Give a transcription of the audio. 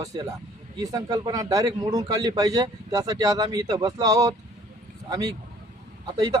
व्यवस्थेला ही संकल्पना डायरेक्ट मोडून काढली पाहिजे. त्यासाठी आज आम्ही इथं बसलो आहोत. आम्ही आता इथं.